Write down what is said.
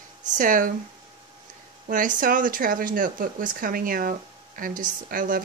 So when I saw the Traveler's Notebook was coming out, I love